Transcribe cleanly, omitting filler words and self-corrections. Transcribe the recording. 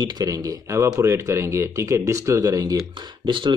Heat करेंगे, evaporate करेंगे, ठीक है, डिस्टिल करेंगे। डिस्टिल।